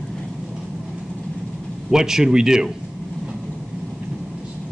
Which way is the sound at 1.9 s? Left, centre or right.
Centre.